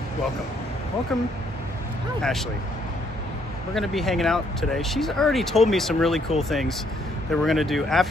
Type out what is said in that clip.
Welcome. Welcome, Hi. Ashley. We're going to be hanging out today. She's already told me some really cool things that we're going to do after.